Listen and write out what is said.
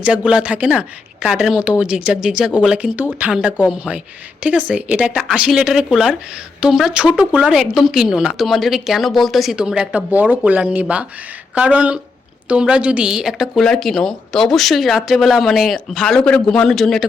জিগজ্যাগগুলো থাকে না, কাঠের মতো জিগজ্যাগ জিগজ্যাগ, ওগুলা কিন্তু ঠান্ডা কম হয়, ঠিক আছে। এটা একটা 80 লিটারের কুলার। তোমরা ছোট কুলার একদম কিনো না। তোমাদেরকে কেন বলতেছি তোমরা একটা বড় কুলার নিবা, কারণ তোমরা যদি একটা কুলার কিনো তো অবশ্যই রাত্রেবেলা মানে ভালো করে ঘুমানোর জন্য একটা।